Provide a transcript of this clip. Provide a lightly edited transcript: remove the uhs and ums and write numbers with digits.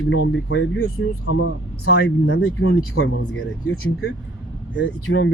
2011 koyabiliyorsunuz ama sahibinden de 2012 koymanız gerekiyor. Çünkü 2011.